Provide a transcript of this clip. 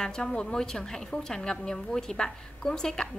Làm cho một môi trường hạnh phúc tràn ngập niềm vui thì bạn cũng sẽ cảm.